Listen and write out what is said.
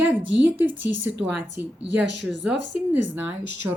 Як діяти в цій ситуації? Я що зовсім не знаю, що.